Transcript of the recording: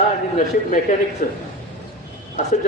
आणि नशीब मेकॅनिकचं असं.